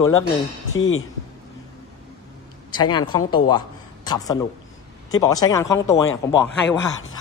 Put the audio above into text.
ตัวเลือกหนึ่งที่ ใช้งานคล่องตัวขับสนุก ที่บอกว่าใช้งานคล่องตัวเนี่ยผมบอกให้ว่า